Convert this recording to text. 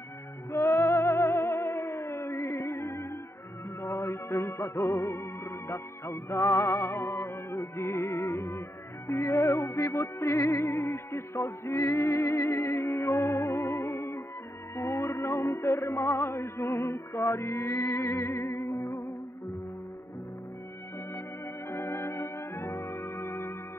Vem, dói tanto a dor da saudade, e eu vivo triste sozinho, por não ter mais um carinho.